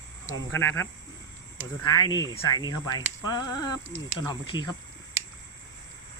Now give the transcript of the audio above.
หอมขนาดครับ ผลสุดท้ายนี่ใส่นี่เข้าไปปั๊บต้นหอมผักชีครับ